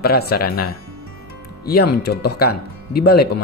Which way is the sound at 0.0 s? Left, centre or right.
Left.